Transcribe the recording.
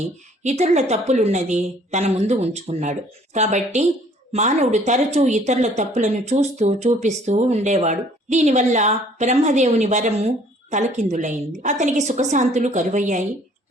ఇతరుల తప్పులున్నది తన ముందు ఉంచుకున్నాడు. కాబట్టి మానవుడు తరచూ ఇతరుల తప్పులను చూస్తూ చూపిస్తూ ఉండేవాడు. దీనివల్ల బ్రహ్మదేవుని వరము తలకిందులైంది. అతనికి సుఖశాంతులు కరువయ్యాయి.